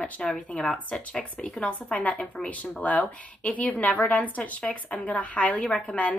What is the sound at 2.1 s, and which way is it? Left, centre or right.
Speech, centre.